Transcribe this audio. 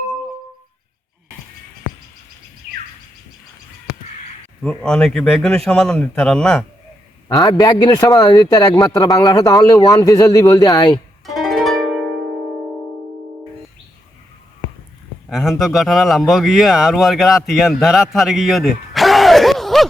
অনে কি বেগ্গুনর সমাধান দিত ফারন না? আঁই বেগ্গিনর সমাধান দিত ফারি, একমাত্র বাংলাদেশত only one piece অইলদে বলদি আঁই। এহন তো ঘটনা লাম্বা গিয়ে, আঁর উয়ার আতিয়ান ধারাত ফারি গিয়ে দে।